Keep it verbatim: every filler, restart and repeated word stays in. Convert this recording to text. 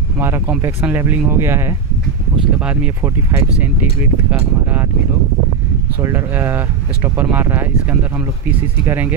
हमारा compaction levelling हो गया है। उसके बाद में ये पैंतालीस सेंटी विड्थ का हमारा आदमी लोग शोल्डर स्टॉपर मार रहा है। इसके अंदर हम लोग P C C करेंगे।